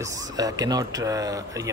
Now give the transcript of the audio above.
Cannot